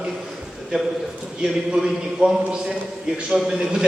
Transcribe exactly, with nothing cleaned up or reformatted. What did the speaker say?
Де є відповідні конкурси. Якщо ми не будемо.